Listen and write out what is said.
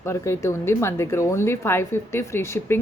వరకు అయితే ఉంది మన దగ్గర. Only 550 free shipping.